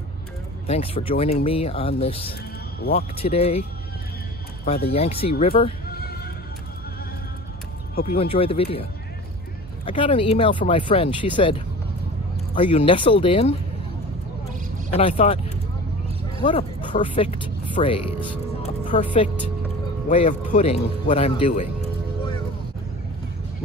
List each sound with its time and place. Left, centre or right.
0.7 s speech: centre
2.8 s speech: left
3.2 s speech: centre
4.6 s speech: centre
7.9 s speech: left
9.8 s speech: centre
15.0 s speech: centre
20.1 s speech: left